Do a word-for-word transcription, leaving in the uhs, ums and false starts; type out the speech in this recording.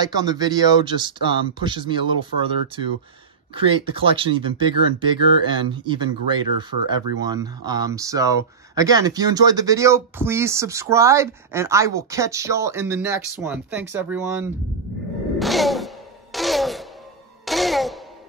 Like on the video just um, pushes me a little further to create the collection even bigger and bigger and even greater for everyone. Um, so again, if you enjoyed the video, please subscribe, and I will catch y'all in the next one. Thanks, everyone.